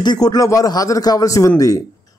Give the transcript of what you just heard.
City కోర్టులో వారు హాజరు కావాల్సి ఉంది.